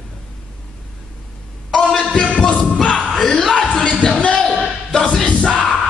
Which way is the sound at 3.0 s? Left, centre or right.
Centre.